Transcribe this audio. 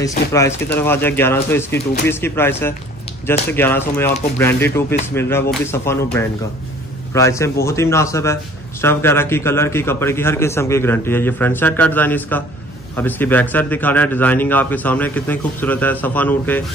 इसकी प्राइस की तरफ आ जाए, 1100 इसकी 2 पीस की प्राइस है। जस्ट 1100 में आपको ब्रांडेड 2 पीस मिल रहा है, वो भी सफानूर ब्रांड का। प्राइस बहुत ही मुनासिब है। स्टफ वगैरह की, कलर की, कपड़े की, हर किस्म की गारंटी है। ये फ्रंट साइड का डिज़ाइन इसका। अब इसकी बैक साइड दिखा रहे हैं, डिजाइनिंग आपके सामने कितनी खूबसूरत है सफानूर के।